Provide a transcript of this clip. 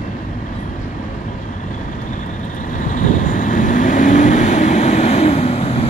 (no speech)